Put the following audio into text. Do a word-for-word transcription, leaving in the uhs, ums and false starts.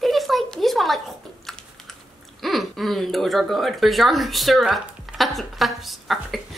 They're just like, you just want like, mmm, mm, those are good. Bjarne Sura. I'm sorry.